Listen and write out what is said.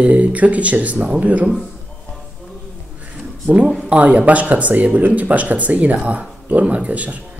Kök içerisine alıyorum. Bunu A'ya, baş katsayıya bölüyorum ki baş katsayı yine A. Doğru mu arkadaşlar?